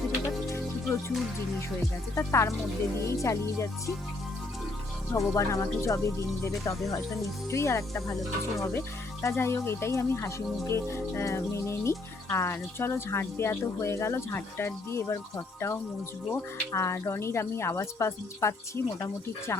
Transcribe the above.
ঢোকাতে প্রচুর জিনিস হয়ে গেছে। তা তার মধ্যে দিয়েই চালিয়ে যাচ্ছি। ভগবান আমাকে যবে দিন দেবে তবে হয়তো নিশ্চয়ই আর একটা ভালো কিছু হবে। তা যাই হোক, এটাই আমি হাসি মুখে মেনে নিই। আর চলো, ঝাঁট দেওয়া তো হয়ে গেল, ঝাঁট টাট দিয়ে এবার ঘরটাও মুছবো। আর রনির আমি আওয়াজ পাচ্ছি, মোটামুটি চা।